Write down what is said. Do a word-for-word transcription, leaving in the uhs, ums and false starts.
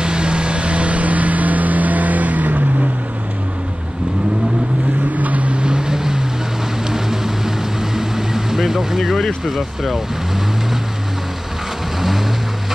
Блин, только не говори, что ты застрял.